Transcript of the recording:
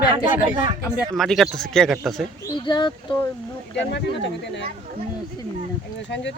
মাটি কাটতেছে, কে কাটতেছে? এটা তো লোক আমি চিনি না।